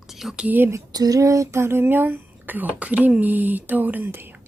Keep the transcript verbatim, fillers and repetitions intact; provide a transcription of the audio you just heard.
여기에 맥주를 따르면 그거 그림이 떠오른대요.